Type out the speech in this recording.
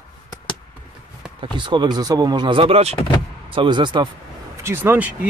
Taki schowek ze sobą można zabrać, cały zestaw wcisnąć i